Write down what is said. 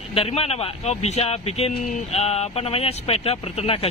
Dari mana Pak? Kok bisa bikin apa namanya sepeda bertenaga